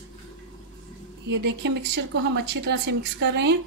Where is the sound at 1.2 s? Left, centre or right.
Right.